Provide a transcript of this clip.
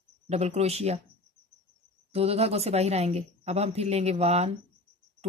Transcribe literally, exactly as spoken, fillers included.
Double crochet, दो दो धागों से बाहर आएंगे। अब हम फिर लेंगे वन।